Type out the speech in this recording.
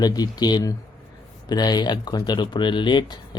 Train প্রায় 1 ঘন্টার উপরে লেট।